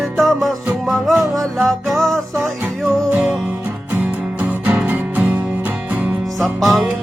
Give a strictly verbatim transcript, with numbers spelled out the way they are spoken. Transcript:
Damasong mangangalaga sa iyo. Sa Panginoon.